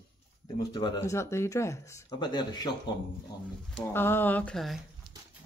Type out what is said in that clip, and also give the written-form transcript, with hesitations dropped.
They must have had a... Is that the address? I bet they had a shop on the farm. Oh, okay.